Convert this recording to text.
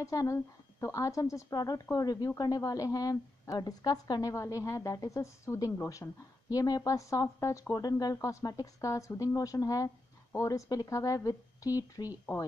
Channel. तो आज हम जिस प्रोडक्ट को रिव्यू करने वाले हैं, डिस्कस करने वाले हैं, that is a soothing lotion. ये मेरे पास soft touch golden girl cosmetics का सूदिंग लोशन है और इस पर लिखा हुआ है with tea tree oil.